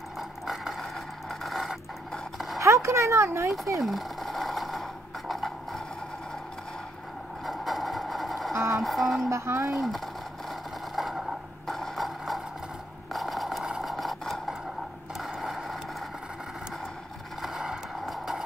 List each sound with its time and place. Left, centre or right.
0.2 s vehicle: centre
1.3 s a sound: centre
2.6 s a sound: right
3.3 s speech: right
3.8 s a sound: centre
7.4 s sewing machine: centre
8.5 s music: right
8.8 s music: centre
9.2 s speech: right
9.8 s speech: centre
10.5 s a sound: centre
17.4 s vehicle: centre